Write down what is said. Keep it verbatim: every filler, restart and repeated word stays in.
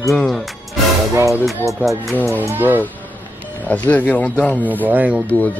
Gum. I got all this for a pack of gum, bro. I should get on dummy, but I ain't gonna do it.